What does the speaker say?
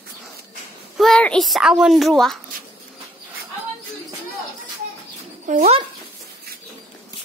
Where is Awandrua? Wait, what?